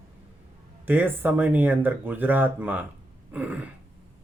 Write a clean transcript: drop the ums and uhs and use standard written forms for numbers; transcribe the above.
તે સમયની અંદર ગુજરાતમાં.